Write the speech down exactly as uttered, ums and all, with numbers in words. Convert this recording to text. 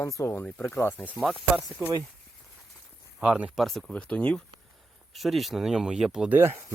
Збалансований прекрасний смак персиковий, гарних персикових тонів. Щорічно на ньому є плоди.